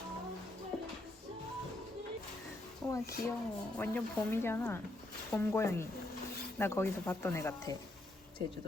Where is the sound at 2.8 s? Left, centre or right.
Centre.